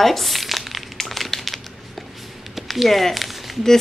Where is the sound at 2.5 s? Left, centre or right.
Centre.